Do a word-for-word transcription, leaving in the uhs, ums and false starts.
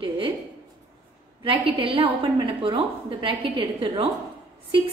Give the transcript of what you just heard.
Bracket எல்லாம் open பண்ண போகிறோம். இந்த ப்ராக்கெட் எடுத்துடுறோம். சிக்ஸ்.